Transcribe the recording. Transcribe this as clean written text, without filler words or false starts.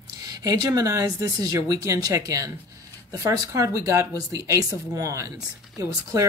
Hey Geminis, this is your weekend check-in. The first card we got was the Ace of Wands. It was clear.